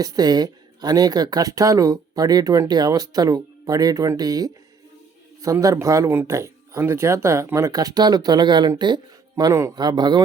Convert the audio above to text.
చేస్తే అనేక కష్టాలు పడేటువంటి అవస్థలు పడేటువంటి సందర్భాలు ఉంటాయి. అందుచేత మన కష్టాలు తొలగాలంటే మనం ఆ భగవంతుని.